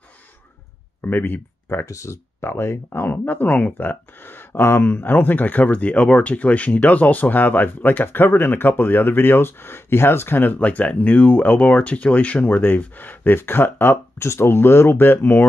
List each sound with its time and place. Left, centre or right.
1.0 s speech: left
1.9 s speech: left